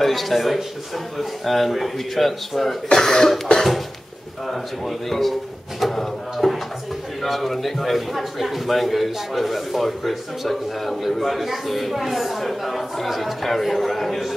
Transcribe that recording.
Hosetail, and we transfer it from there into one of these. It's got a nickname, they're called mangoes. They're about £5 second hand. They're really good, easy to carry around.